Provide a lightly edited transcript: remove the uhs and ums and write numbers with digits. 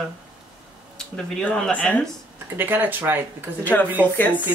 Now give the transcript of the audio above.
The video on the ends. They kind of tried because they didn't really focus.